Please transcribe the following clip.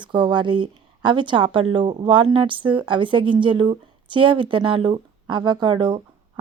తీసుకోవాలి. అవి చేపల్లో వాల్నట్స్, అవిసె గింజలు, చియా విత్తనాలు, అవకాడో.